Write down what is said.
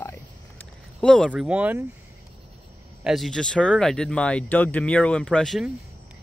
Hello, everyone. As you just heard, I did my Doug DeMuro impression.